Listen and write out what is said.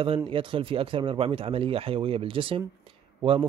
يدخل في أكثر من 400 عملية حيوية بالجسم.